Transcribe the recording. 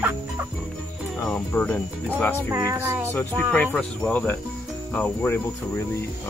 Burden these last few weeks. So just be praying for us as well that we're able to really